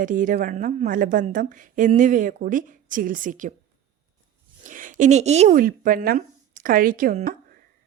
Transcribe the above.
ശരീരവണ്ണം, മലബന്ധം എന്നിവയെ കൂടി ചികിത്സിക്കും. ഇനി ഈ ഉൽപ്പന്നം കഴിക്കുന്ന